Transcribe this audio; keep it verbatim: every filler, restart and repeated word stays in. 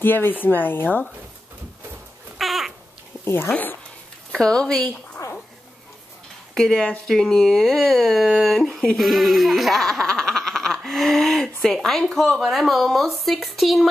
Do you have a smile? Yeah. Covey. Good afternoon. Say, I'm Cove and I'm almost sixteen.